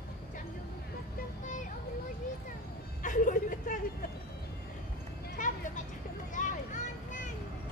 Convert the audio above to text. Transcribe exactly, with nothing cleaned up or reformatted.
ចាំយកមក បាត់ចុះទៅអូលុយទៅ លុយទៅឆាប់យកមកចាំលុយឲ្យ។